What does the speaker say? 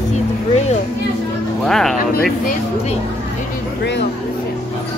It's real. Wow. I mean, this thing, it is real.